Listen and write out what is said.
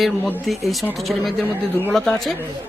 মধ্যে এই সমস্ত ছেলে মেয়েদের মধ্যে দুর্বলতা আছে।